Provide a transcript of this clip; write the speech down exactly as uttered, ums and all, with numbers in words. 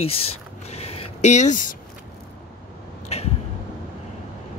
Is.